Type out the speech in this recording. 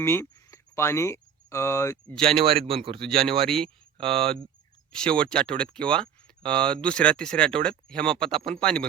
मी पाणी जानेवारीत बंद करतो. जानेवारी शेवटच्या आठवड्यात किंवा दुसऱ्या तिसऱ्या आठवड्यात ह्या मापात आपण पाणी बंद.